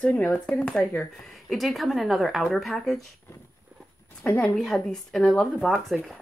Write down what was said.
So anyway, let's get inside here. It did come in another outer package. And then we had these, and I love the box. Like,